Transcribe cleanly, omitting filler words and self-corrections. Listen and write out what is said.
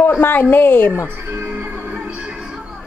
Out my name.